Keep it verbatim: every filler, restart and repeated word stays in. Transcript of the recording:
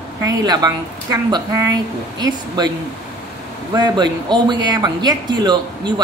Hay là bằng căn bậc hai của S bình V bình omega bằng Z chia lượng. Như vậy.